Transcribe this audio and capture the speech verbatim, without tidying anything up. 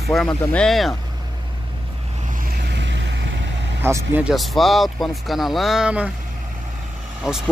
Forma também, ó. Raspinha de asfalto para não ficar na lama. Aos